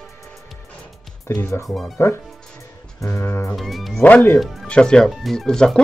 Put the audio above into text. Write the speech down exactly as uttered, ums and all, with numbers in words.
Три захвата. Вале. Сейчас я закончу.